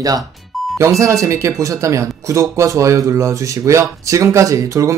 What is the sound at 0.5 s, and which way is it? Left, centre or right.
Music, centre.